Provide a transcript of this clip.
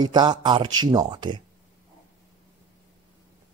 Arcinote.